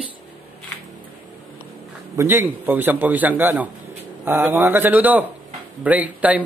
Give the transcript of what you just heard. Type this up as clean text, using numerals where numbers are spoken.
Bunjing, pawisan-pawisan ka, no? Mga kasaludo, break time.